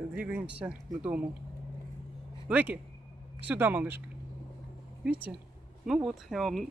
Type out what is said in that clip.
Двигаемся к дому. Лэки, сюда, малышка. Видите? Ну вот, я вам